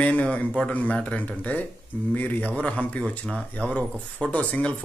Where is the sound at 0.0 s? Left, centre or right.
Centre.